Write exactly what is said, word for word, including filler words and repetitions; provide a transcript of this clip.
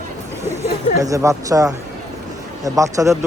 এই যে বাচ্চা, বাচ্চাদের।